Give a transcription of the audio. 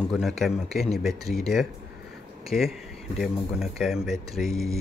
Menggunakan, okey, ni bateri dia. Okey, dia menggunakan bateri.